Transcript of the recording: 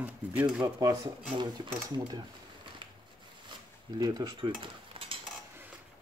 Без запаса. Давайте посмотрим. Или это что это?